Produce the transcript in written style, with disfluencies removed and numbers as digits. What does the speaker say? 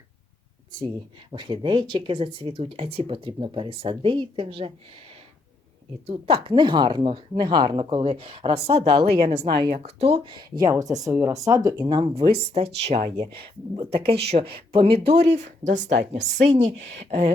Ці орхідейчики зацвітуть, а ці потрібно пересадити вже. І тут так, негарно, негарно, коли розсада, але я не знаю, як то. Я оце свою розсаду, і нам вистачає. Таке, що помідорів достатньо, сині.